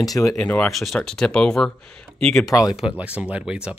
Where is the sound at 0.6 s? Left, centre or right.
Centre.